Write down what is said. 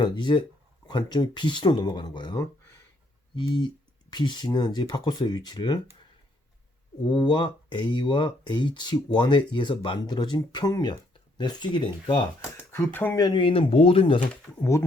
이제 관점이 BC로 넘어가는 거예요. 이 BC는 이제 바꿨어요, 위치를. O와 A와 H1에 의해서 만들어진 평면의 수직이 되니까 그 평면 위에 있는 모든